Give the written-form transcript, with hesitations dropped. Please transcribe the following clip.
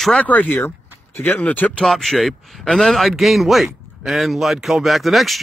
Track right here to get into tip-top shape, and then I'd gain weight, and I'd come back the next